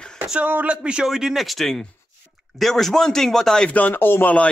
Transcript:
So let me show you the next thing. There is one thing what I've done all my life.